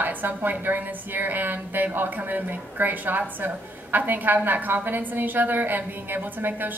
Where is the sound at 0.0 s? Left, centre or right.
Right.